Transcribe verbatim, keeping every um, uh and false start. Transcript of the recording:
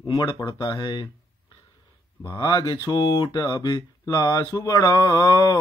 उमड़ पड़ता है। भाग छोट अभिलाषु बड़ो।